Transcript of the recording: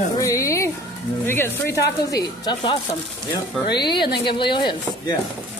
Three. You get 3 tacos each. That's awesome. Yeah, perfect. 3, and then give Leo his. Yeah.